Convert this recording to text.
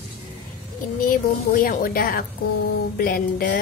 Ini bumbu yang udah aku blender.